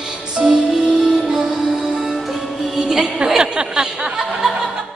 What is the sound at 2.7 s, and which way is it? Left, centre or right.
Music, centre.